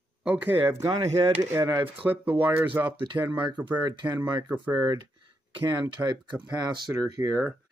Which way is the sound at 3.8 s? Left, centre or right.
Right.